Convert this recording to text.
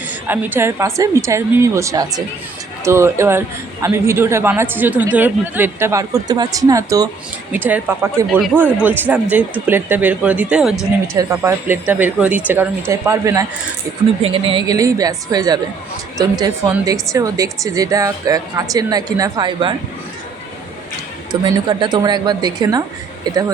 আর মিঠাইয়ের পাশে মিঠাইয়ের মিমি বসে আছে। তো এবার আমি ভিডিওটা বানাচ্ছি যেহেতু আমি তো প্লেটটা বার করতে পারছি না, তো মিঠাইয়ের পাপাকে বলছিলাম যে একটু প্লেটটা বের করে দিতে। ওর জন্য মিঠাইয়ের পাপা প্লেটটা বের করে দিচ্ছে, কারণ মিঠাই পারবে না, এক্ষুনি ভেঙে নিয়ে গেলেই ব্যাস হয়ে যাবে। তো মিঠাই ফোন দেখছে, ও দেখছে যে এটা কাঁচের না কিনা ফাইবার। তো মেনু কার্ডটা তোমরা একবার দেখে নাও। এটা।